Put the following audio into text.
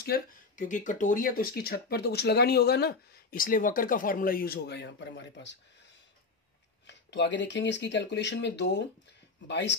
Square, क्योंकि कटोरी है तो इसकी छत पर तो कुछ लगा नहीं होगा ना, इसलिए वक्र का फार्मूला यूज होगा यहाँ पर हमारे पास। तो आगे देखेंगे इसकी कैलकुलेशन में 2 22।